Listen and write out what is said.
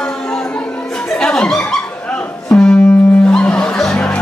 Ellen.